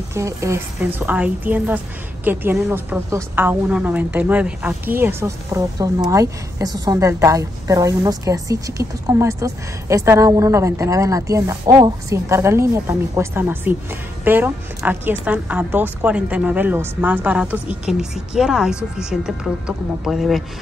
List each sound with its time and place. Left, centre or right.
0.1 s a woman's voice: centre